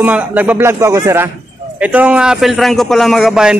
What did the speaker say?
Nagba-vlog po ako, sir, ha. Itong Philtranco pala mga kabayan.